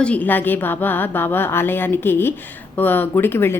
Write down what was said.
ఇలాగే బాబా ఆలయానికి గుడికి వెళ్ళిన.